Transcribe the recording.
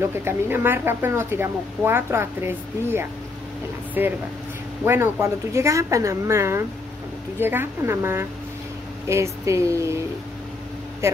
Lo que camina más rápido nos tiramos 4 a 3 días en la selva. Bueno, cuando tú llegas a Panamá, te